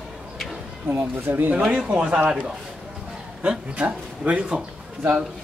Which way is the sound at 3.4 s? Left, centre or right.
Right.